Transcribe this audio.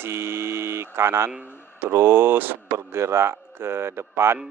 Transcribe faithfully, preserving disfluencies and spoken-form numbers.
Kanan, terus bergerak ke depan.